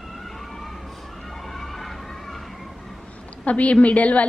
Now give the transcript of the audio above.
अब ये मिडल वाली।